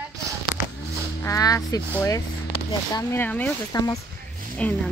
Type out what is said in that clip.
Ah, sí pues. De acá, miren amigos, estamos en la